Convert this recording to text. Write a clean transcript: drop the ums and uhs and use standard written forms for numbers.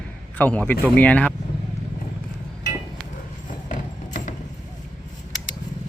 เข้าหัวเป็นตัวเมียนะครับ